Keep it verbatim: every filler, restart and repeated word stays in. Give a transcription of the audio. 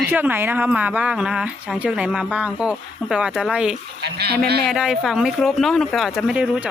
เชือกไหนนะคะมาบ้างนะคะช้างเชือกไหนมาบ้างก็น้องแปวอาจจะไล่ ให้แม่ๆได้ฟังไม่ครบเนาะน้องแปวอาจจะไม่ได้รู้จัก